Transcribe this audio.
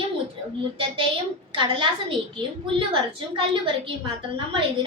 മുറ്റത്തെയും കടലാസ് നീക്കിയും പുല്ല് പറിച്ചും കല്ല് പെറുക്കിയും മാത്രം നമ്മൾ ഇതിനെ.